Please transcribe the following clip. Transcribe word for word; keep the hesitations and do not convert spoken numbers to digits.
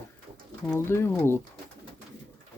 Молодий голуб.